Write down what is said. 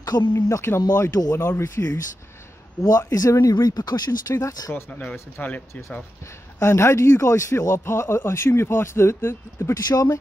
Come knocking on my door and I refuse, what is there any repercussions to that? Of course not, no, it's entirely up to yourself. And how do you guys feel? I assume you're part of the British Army?